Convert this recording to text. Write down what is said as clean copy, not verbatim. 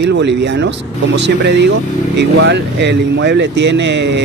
Bolivianos. Como siempre digo, igual el inmueble tiene